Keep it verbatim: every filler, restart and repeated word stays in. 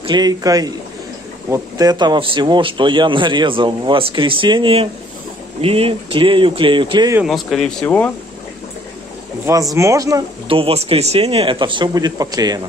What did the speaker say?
Клейкой вот этого всего, что я нарезал в воскресенье. И клею, клею, клею, но, скорее всего, возможно, до воскресенья это все будет поклеено.